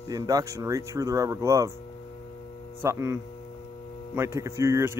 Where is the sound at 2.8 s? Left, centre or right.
Centre.